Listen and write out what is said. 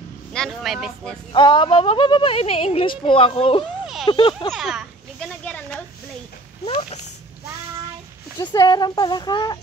None of my business. Oh, ba, ini-English po ako. Yeah. You're gonna get a nosebleed. Nox! Bye. Chuserang pala ka.